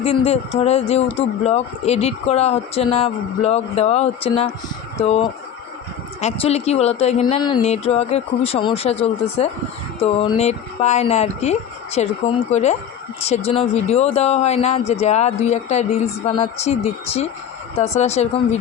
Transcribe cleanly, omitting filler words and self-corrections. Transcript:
দিন ধরে যেহেতু ব্লগ এডিট করা হচ্ছে না, ব্লগ দেওয়া হচ্ছে না, তো অ্যাকচুয়ালি কী বলতো, এখানে না নেটওয়ার্কের খুবই সমস্যা চলতেছে, তো নেট পায় না আর কি সেরকম করে, সেজন্য ভিডিও দেওয়া হয় না। যে যা দুই একটা রিলস বানাচ্ছি দিচ্ছি, তাছাড়া সেরকম।